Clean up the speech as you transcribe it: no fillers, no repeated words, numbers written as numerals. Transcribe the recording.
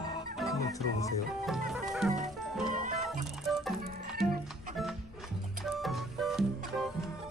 한번 들어보세요.